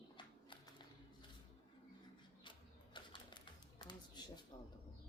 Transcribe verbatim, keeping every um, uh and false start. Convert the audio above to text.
Az bir şey qaldı bu.